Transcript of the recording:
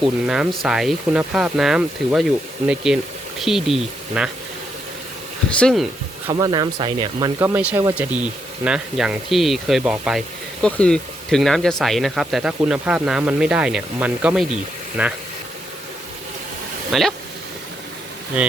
ขุ่นน้ำใสคุณภาพน้ำถือว่าอยู่ในเกณฑ์ที่ดีนะ ซึ่งคำว่าน้ำใสเนี่ยมันก็ไม่ใช่ว่าจะดีนะ อย่างที่เคยบอกไป ก็คือถึงน้ำจะใสนะครับ แต่ถ้าคุณภาพน้ำมันไม่ได้เนี่ยมันก็ไม่ดีนะ มาแล้ว